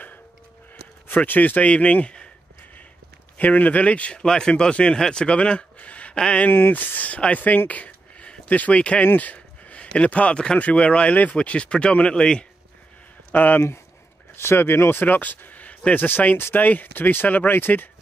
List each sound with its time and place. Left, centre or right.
1.0 s speech: left
3.3 s speech: left
4.2 s speech: centre
6.5 s speech: left; by 12.4 s centre
13.3 s speech: left
14.3 s speech: left